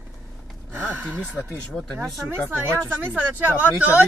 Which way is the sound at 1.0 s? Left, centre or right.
Right.